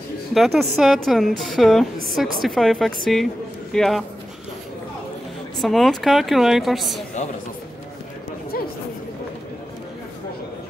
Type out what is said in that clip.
Dataset and 65XE, yeah. Some old calculators.